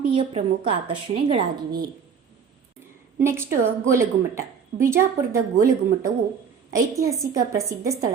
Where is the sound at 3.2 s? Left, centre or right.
Centre.